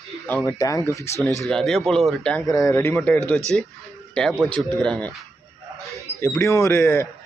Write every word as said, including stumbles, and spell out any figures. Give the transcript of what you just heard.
அவங்க டேங்க்கு ஃபிக்ஸ் பண்ணி வச்சுருக்காங்க. அதே போல் ஒரு டேங்கரை ரெடிமேட்டாக எடுத்து வச்சு டேப் வச்சு விட்டுக்கிறாங்க. எப்படியும் ஒரு.